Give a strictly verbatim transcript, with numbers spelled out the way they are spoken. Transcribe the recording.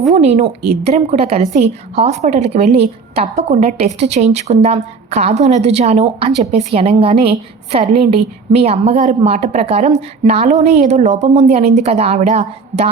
నువ్వు నేను ఇద్దరం కూడా కలిసి హాస్పిటల్కి వెళ్ళి తప్పకుండా టెస్ట్ చేయించుకుందాం, కాదు అనదు జాను అని చెప్పేసి అనగానే, సర్లేండి, మీ అమ్మగారి మాట ప్రకారం నాలోనే ఏదో లోపం ఉంది అనింది కదా ఆవిడ. దా.